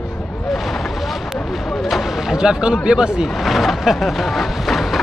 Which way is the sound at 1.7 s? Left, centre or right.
Centre.